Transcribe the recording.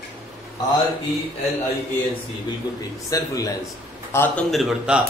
RELIANC, बिल्कुल ठीक, self reliance, आत्मनिर्भरता।